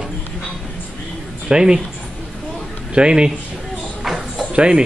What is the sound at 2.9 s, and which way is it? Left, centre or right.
Speech, right.